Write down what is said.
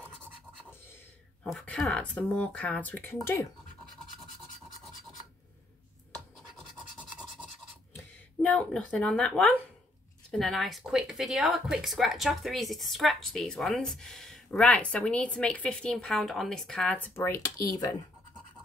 of cards, the more cards we can do. No, nothing on that one. It's been a nice quick video, a quick scratch off. They're easy to scratch, these ones. Right, so we need to make £15 on this card to break even.